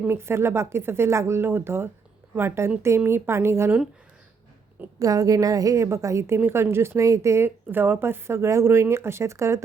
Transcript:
मिक्सरला बाकीचं जे लागलेलं होतं वाटण ते मी पाणी घालून घेणार आहे. हे बघा, इथे मी कंजूस नाही, इथे जवळपास सगळ्या गृहिणी अशाच करत.